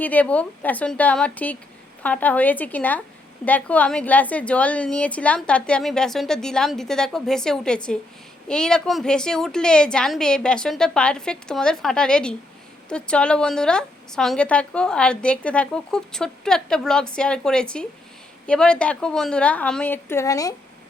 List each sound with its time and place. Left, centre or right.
0.0 s a woman's voice: centre